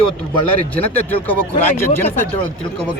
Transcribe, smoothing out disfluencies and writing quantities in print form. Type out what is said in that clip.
ಇವತ್ತು ಬಳ್ಳಾರಿ ಜನತೆ ತಿಳ್ಕೊಬೇಕು, ರಾಜ್ಯ ಜನತೆ ತಿಳ್ಕೊಬೇಕು.